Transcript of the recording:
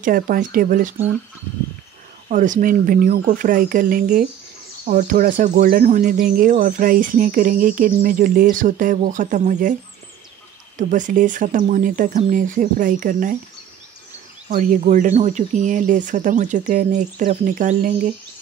4-5 table spoon, और उसमें इन भिंडियों को फ्राई कर लेंगे और थोड़ा सा गोल्डन होने देंगे। और फ्राई इसलिए करेंगे कि इनमें जो लेस होता है वो ख़त्म हो जाए। तो बस लेस ख़त्म होने तक हमने इसे फ्राई करना है। और ये गोल्डन हो चुकी हैं, लेस ख़त्म हो चुके हैं, इन्हें एक तरफ निकाल लेंगे।